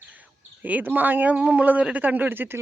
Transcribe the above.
ഏത് മാങ്ങയാണെന്ന് നമ്മളിതുവരെയായിട്ട് കണ്ടുപിടിച്ചിട്ടില്ല.